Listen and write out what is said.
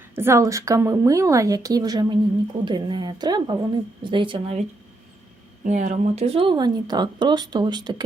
Залишками мила, які вже мені нікуди не треба. Вони, здається, навіть не ароматизовані. Так, просто ось таке.